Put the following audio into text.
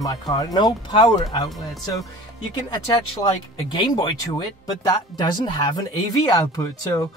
My car, no power outlet, so you can attach like a Game Boy to it, but that doesn't have an AV output. So